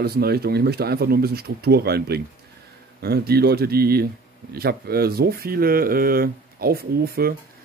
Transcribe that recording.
Alles in der Richtung. Ich möchte einfach nur ein bisschen Struktur reinbringen. Die Leute, die... Ich habe so viele Aufrufe.